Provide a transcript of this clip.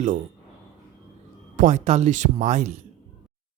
45 mile.